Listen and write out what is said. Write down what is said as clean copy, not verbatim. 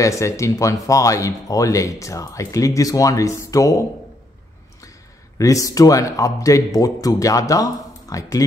18.5 or later. I click this one, restore and update both together. I click.